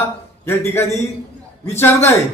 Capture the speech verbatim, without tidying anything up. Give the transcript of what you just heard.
या ठिकाणी विचारत आहे.